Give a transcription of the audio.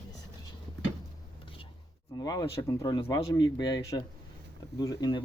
Встановили, ще контрольно зважимо їх, бо я їх ще так дуже і не.